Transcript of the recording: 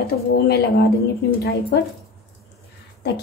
तो वो मैं लगा दूँगी अपनी मिठाई पर, ताकि।